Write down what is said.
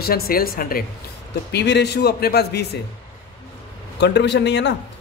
Sales 100, तो PV ratio अपने पास 20 है, कंट्रीब्यूशन नहीं है ना।